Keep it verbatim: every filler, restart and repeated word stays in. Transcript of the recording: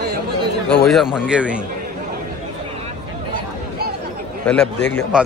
तो वही सब महंगे हुए हैं, पहले अब देख लिया बाद।